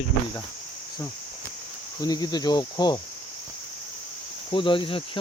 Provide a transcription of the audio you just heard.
줍니다. 그래서 분위기도 좋고 곧 어디서.